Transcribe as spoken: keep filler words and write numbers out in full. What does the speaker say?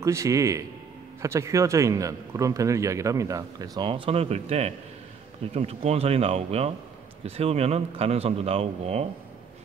끝이 살짝 휘어져 있는 그런 펜을 이야기를 합니다. 그래서 선을 그을 때 좀 두꺼운 선이 나오고요. 세우면은 가는 선도 나오고.